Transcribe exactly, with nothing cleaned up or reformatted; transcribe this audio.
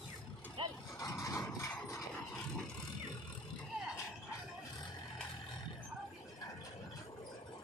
चल।